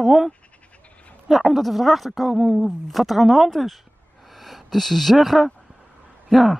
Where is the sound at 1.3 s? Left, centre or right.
Centre.